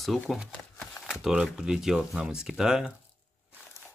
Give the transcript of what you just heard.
Посылку, которая прилетела к нам из Китая.